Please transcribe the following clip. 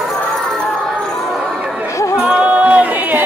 Holy.